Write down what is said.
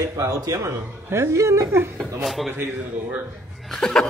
Para OTM or no? Hell yeah, nigga. The motherfucker said he's gonna go work.